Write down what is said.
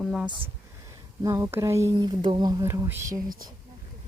У нас на Україні вдома вирощують.